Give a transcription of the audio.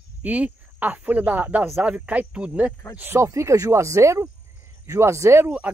E a folha das árvores cai tudo, né? Cai tudo. Só fica juazeiro,